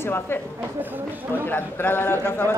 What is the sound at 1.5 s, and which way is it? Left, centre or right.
Speech, left.